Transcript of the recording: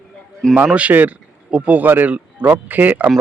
মানুষের উপকারের লক্ষ্যে আমরা।